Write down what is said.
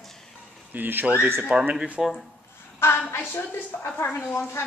Did you show this apartment before? I showed this apartment a long time.